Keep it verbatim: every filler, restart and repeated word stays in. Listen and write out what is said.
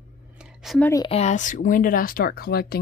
Somebody asked, when did I start collecting